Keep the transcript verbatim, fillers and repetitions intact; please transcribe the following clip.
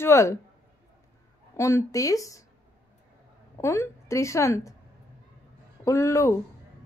उनतीस, उनत्रिशंत, उल्लू।